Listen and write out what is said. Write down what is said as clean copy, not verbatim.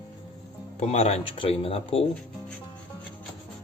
Pomarańcz kroimy na pół.